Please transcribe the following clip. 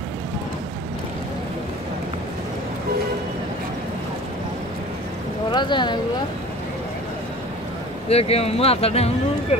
ধরা যায় না এগুলা, দেখে মাথাটা এমন করে।